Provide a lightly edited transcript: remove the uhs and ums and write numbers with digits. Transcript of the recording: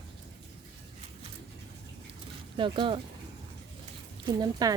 แล้วก็ กินน้ำตาล